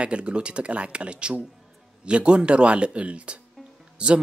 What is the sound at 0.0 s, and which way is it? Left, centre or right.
Speech, right.